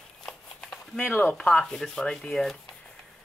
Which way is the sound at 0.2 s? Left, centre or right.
Centre.